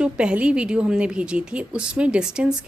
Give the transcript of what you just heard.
जो पहली वीडियो हमने भेजी थी उसमें डिस्टेंस।